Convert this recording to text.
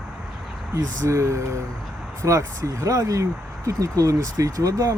із фракцій гравію. Тут ніколи не стоїть вода.